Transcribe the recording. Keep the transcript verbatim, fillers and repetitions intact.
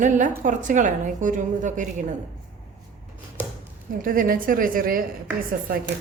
അല്ല, കുറച്ച് കളയണം ഈ കുരും ഇതൊക്കെ ഇരിക്കുന്നത്. എന്നിട്ട് ഇതിനെ ചെറിയ ചെറിയ പീസസ് ആക്കി.